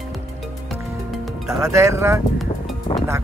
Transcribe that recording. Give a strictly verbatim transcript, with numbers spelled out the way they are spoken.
Dalla terra.